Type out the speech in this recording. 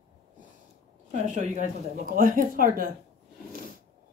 I'm trying to show you guys what they look like. It's hard to.